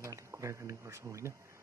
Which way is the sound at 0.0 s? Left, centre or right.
Right.